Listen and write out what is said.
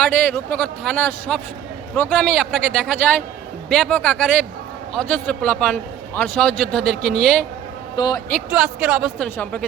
ওয়ার্ডে রূপনগর থানা সব প্রোগ্রামেই আপনাকে দেখা যায় ব্যাপক আকারে অজস্র পোলাপান আর সহযোদ্ধাদেরকে নিয়ে। তো একটু আজকের অবস্থান সম্পর্কে।